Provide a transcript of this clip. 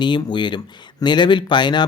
ഇനിയും ഉയരും. നിലവിൽ.